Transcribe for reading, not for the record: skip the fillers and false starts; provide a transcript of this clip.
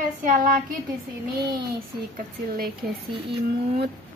Spesial lagi di sini si kecil Legacy imut.